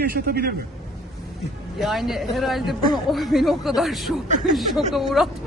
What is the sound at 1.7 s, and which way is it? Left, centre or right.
Speech, centre.